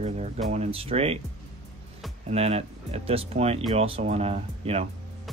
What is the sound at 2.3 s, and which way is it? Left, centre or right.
Speech, right.